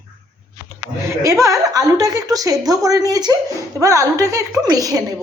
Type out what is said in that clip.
এবার আলুটাকে একটু সেদ্ধ করে নিয়েছি, এবার আলুটাকে একটু মেখে নেব।